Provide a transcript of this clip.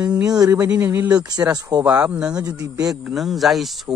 नोंनि ओरैबायदि नोंनि लोखिसारा सभाब, नोङो जुदि बे नों जाय।